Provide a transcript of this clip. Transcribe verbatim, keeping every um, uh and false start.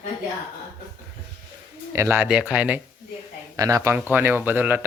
એટલે આ દેખાય નહીં. અને આ પંખો ને એવો બધો લટ.